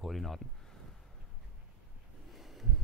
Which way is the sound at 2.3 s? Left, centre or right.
Centre.